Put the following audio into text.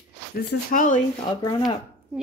This is Holly, all grown up.